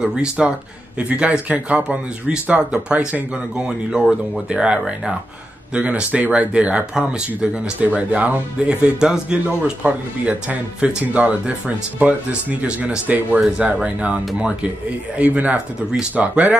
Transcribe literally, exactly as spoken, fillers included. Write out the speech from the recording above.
The restock. If you guys can't cop on this restock, the price ain't gonna go any lower than what they're at right now. They're gonna stay right there. I promise you they're gonna stay right there. I don't, if it does get lower, it's probably gonna be a ten, fifteen dollar difference, but the sneaker's gonna stay where it's at right now in the market, even after the restock. Right.